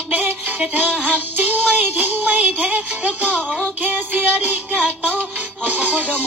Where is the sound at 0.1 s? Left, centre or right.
Right.